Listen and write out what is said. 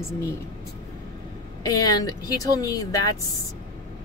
His knee. And he told me that's